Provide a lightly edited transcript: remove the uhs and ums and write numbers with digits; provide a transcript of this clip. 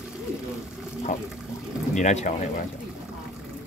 好，你来瞧，嘿，我来瞧。